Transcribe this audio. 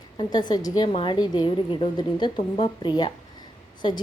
ಅಂತ ಸಜ್ಜಿಗೆ ಮಾಡಿ ದೇವ್ರಿಗೆ ಇಡೋದ್ರಿಂದ ತುಂಬ ಪ್ರಿಯ. ಸಜ್ಜಿಗೆ.